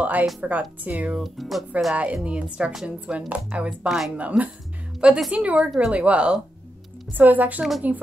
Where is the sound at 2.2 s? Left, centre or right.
Right.